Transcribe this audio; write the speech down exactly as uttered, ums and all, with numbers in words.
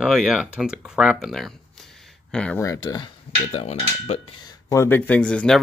Oh yeah, tons of crap in there. All right, we're gonna have to get that one out. But one of the big things is never